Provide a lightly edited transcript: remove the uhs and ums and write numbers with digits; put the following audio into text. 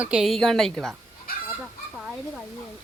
കേൾക്കാണ്ടായിക്കടാ. അതാ പായല് കഴിഞ്ഞു.